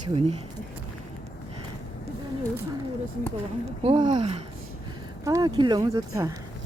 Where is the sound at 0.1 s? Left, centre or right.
Right.